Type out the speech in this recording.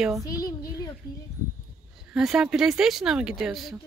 Selim geliyor pili. Ha, sen PlayStation'a mı gidiyorsun?